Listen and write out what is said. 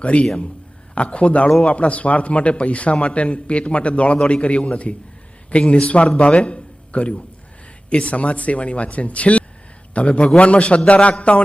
કરી એમ. આખો દાડો આપણા સ્વાર્થ માટે, પૈસા માટે, પેટ માટે દોડાદોડી કરી એવું નથી. કંઈક નિસ્વાર્થ ભાવે કર્યું, એ સમાજ સેવાની વાત છે. છેલ્લે તમે ભગવાનમાં શ્રદ્ધા રાખતા હો.